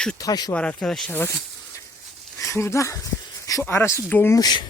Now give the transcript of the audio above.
Şu taş var arkadaşlar, bakın. Şurada şu arası dolmuş.